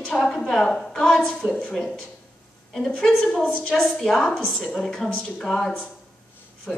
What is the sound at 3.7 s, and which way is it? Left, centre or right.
A woman's voice, centre.